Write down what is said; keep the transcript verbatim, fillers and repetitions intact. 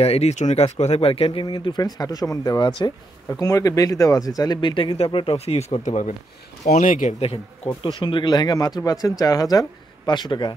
এডি স্টোনের কাজ করা থাকবে। আর can can কিন্তু ফ্রেন্ডস হাঁটু সমান দেওয়া আছে, আর কোমরে একটা বেল্ট দেওয়া আছে, চাইলে বেল্টটা কিন্তু আপনারা টপসে ইউজ করতে পারবেন। অনেকের দেখেন কত সুন্দর একটা লেহেঙ্গা, মাত্র পাচ্ছেন চার হাজার পাঁচশো টাকা।